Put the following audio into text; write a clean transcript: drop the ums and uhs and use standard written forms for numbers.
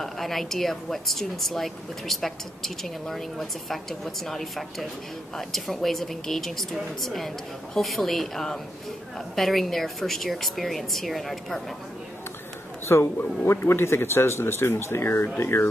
An idea of what students like with respect to teaching and learning, what's effective, what's not effective, different ways of engaging students, and hopefully bettering their first year experience here in our department. So what do you think it says to the students that you're